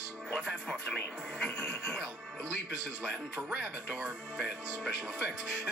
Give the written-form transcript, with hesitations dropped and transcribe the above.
What's that supposed to mean? Well, Lepus is Latin for rabbit or bad special effects.